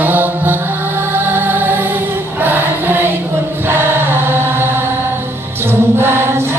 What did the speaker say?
อกไม้ บานให้คุณค่า จงบาน